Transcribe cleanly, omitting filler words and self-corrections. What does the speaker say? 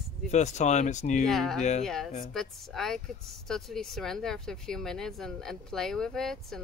First time, it's new. Yeah, yes. But I could totally surrender after a few minutes and play with it. And